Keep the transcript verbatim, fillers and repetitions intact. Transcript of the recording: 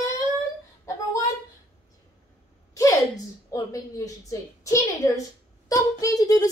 Number one, kids, or maybe you should say teenagers, don't need to do this.